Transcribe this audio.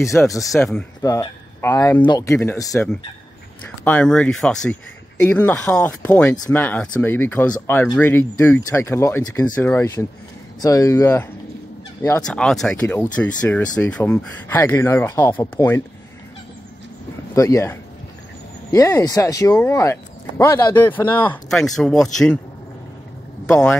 Deserves a 7, but I'm not giving it a 7. I am really fussy. Even the half points matter to me because I really do take a lot into consideration. So, yeah, I take it all too seriously from haggling over half a point. But yeah, it's actually all right. Right, that'll do it for now. Thanks for watching. Bye.